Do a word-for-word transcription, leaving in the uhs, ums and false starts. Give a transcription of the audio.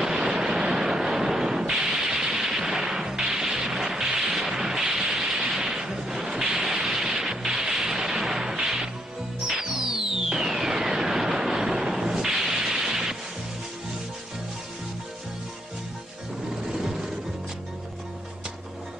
(no speech)